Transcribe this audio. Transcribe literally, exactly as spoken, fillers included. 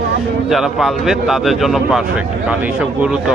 যারা পালবে তাদের জন্য পারফেক্ট, কারণ এইসব গরু তো।